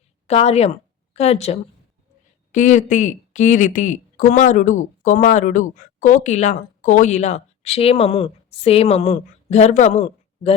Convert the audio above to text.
కార్యం కర్జం. కీర్తి కీరితి, కుమారుడు కొమారుడు, కోకిల కోయిల, క్షేమము సేమము, గర్వము.